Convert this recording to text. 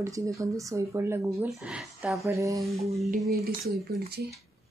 ଦେଖନ୍ତୁ, ଶୋଇପଡ଼ିଲା ଗୁଗୁଲ। ତାପରେ ଗୋଲ୍ଡି ବି ଏଇଠି ଶୋଇପଡ଼ିଛି।